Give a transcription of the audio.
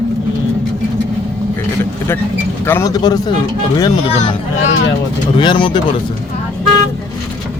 এটা কার মধ্যে পড়েছে? রুইয়ার মধ্যে তো না? রুইয়ার মধ্যে। রুইয়ার মধ্যে পড়েছে।